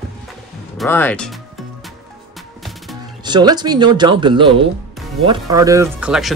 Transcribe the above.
Right. So let me know down below what other collection